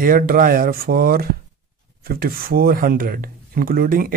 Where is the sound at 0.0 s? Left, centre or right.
Right.